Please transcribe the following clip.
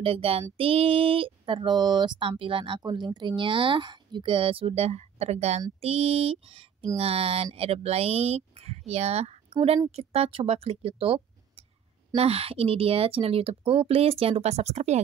Udah ganti, terus tampilan akun Linktree-nya juga sudah terganti dengan Airblake ya. Kemudian kita coba klik YouTube. Nah, ini dia channel YouTubeku. Please jangan lupa subscribe ya.